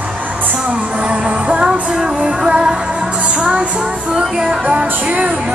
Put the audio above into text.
Something about to regret, just trying to forget that you.